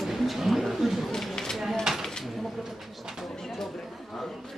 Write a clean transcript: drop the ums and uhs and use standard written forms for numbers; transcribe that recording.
Добре.